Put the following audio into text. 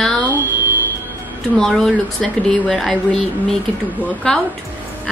Now, tomorrow looks like a day where I will make it to work out.